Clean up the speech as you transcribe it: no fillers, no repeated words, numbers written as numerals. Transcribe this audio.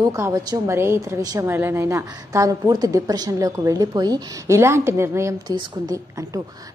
కావచ్చు, మరే ఇతర విషయం వల్లనైనా తాను పూర్తి డిప్రెషన్లోకి వెళ్లిపోయి ఇలాంటి నిర్ణయం తీసుకుంది అంటూ.